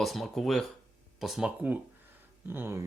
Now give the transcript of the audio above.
Смакових, по смаку. Ну,